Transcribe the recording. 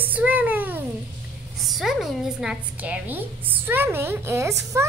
Swimming. Swimming is not scary. Swimming is fun.